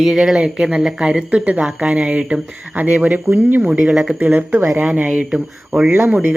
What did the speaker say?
ഇഴകളെയൊക്കെ നല്ല കരുത്തുറ്റതാക്കാനായിട്ടും അതേപോലെ കുഞ്ഞു മുടികളൊക്കെ തിളിർത്ത് വരാനായിട്ടും ഉള്ള മുടികൾ.